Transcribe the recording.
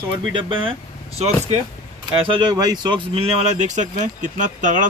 और भी डब्बे हैं सॉक्स के, ऐसा जो है भाई सॉक्स मिलने वाला है, देख सकते हैं कितना तगड़ा।